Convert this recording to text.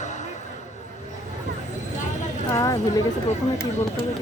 ভুলে গেছে প্রথমে কি বলতে হবে।